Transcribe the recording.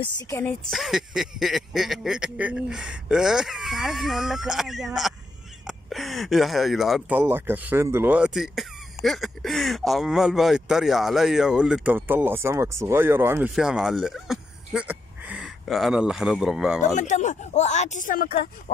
بس كانت مش عارف نقول لك إيه يا جماعة. يحيى يا جدعان طلع كفين دلوقتي، عمال بقى يتريق عليا ويقول لي انت بتطلع سمك صغير وعامل فيها معلق. أنا اللي هنضرب بقى يا معلم. طب ما انت وقعت سمكة.